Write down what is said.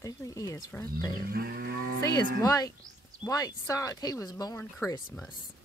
There he is right there. See his white sock? He was born Christmas.